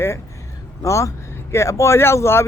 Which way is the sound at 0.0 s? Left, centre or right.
Left.